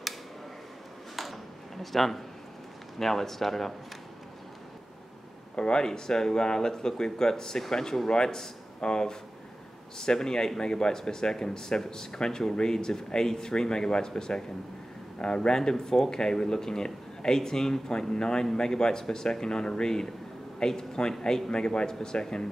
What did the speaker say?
And it's done. Now let's start it up. Alrighty, so let's look. We've got sequential writes of 78 megabytes per second, sequential reads of 83 megabytes per second. Random 4K, we're looking at 18.9 megabytes per second on a read, 8.8 megabytes per second.